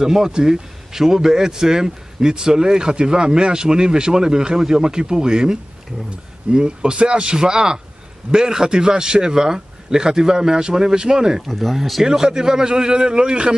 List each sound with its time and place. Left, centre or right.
0.0 s a man's voice: centre
11.4 s speech: centre
12.0 s a man's voice: centre